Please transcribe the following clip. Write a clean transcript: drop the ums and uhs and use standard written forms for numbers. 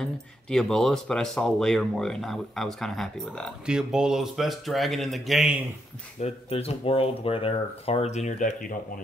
Diabolos, but I saw Layer more, and I was kind of happy with that. Diabolos, best dragon in the game. There's a world where there are cards in your deck you don't want to